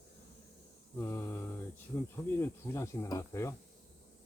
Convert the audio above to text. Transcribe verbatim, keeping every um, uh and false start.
어, 지금 초비는 두 장씩 넣어놨어요.